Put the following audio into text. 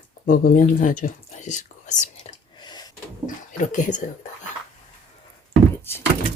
먹으면 아주 맛있을 것 같습니다. 이렇게 해서 여기다가.